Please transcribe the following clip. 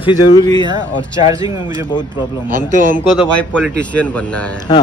काफ़ी ज़रूरी है और चार्जिंग में मुझे बहुत प्रॉब्लम है। हमको तो भाई पॉलिटिशियन बनना है।